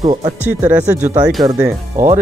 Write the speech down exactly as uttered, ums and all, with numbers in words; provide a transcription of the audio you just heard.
को अच्छी तरह से जुताई कर दें और।